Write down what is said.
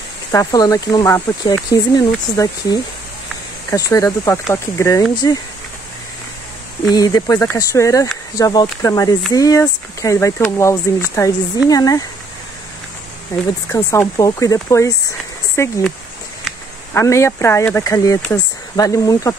Tá falando aqui no mapa que é 15 minutos daqui, Cachoeira do Toque Toque Grande. E depois da cachoeira já volto para Maresias, porque aí vai ter um luauzinho de tardezinha, né? Aí vou descansar um pouco e depois seguir. A meia praia da Calhetas vale muito a